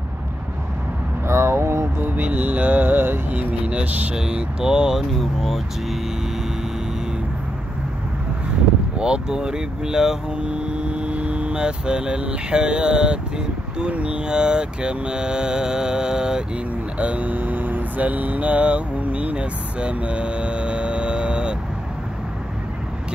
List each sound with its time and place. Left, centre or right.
1.2 s vehicle: right
2.0 s music: right
3.3 s speech: right
4.1 s mantra: right
4.9 s speech: centre
8.9 s mantra: right
10.3 s speech: right
13.7 s mantra: right
17.0 s music: right